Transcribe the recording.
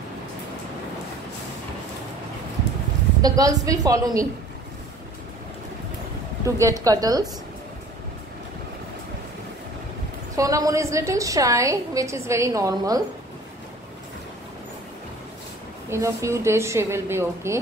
The girls will follow me to get cuddles. Sonamoni is little shy, which is very normal. In a few days she will be okay.